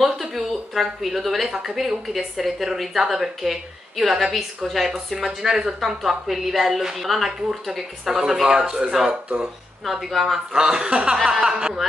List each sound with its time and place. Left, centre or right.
0.0 s speech: centre
1.5 s a woman's voice: centre
5.2 s a woman's voice: centre
10.5 s speech: centre